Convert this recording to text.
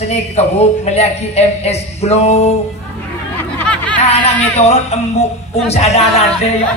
Sanèka, Bu, mellèyaghi MS Glow. Ana' mètorot embu' ung sè adâ-adâ, ya.